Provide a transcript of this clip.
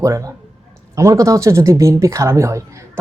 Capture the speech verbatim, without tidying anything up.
করে না। আমার কথা হচ্ছে, যদি বিএনপি খারাপই হয়।